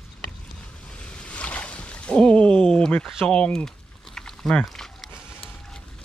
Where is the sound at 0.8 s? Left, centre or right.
Left.